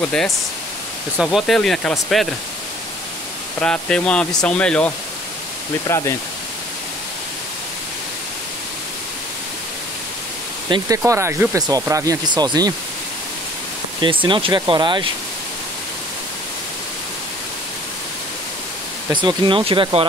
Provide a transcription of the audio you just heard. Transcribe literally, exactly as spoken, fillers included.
Desce. Eu só vou até ali naquelas pedras para ter uma visão melhor ali para dentro. Tem que ter coragem, viu, pessoal, para vir aqui sozinho. Porque se não tiver coragem, pessoa que não tiver coragem.